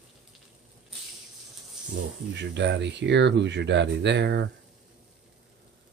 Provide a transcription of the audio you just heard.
Little who's your daddy here, who's your daddy there.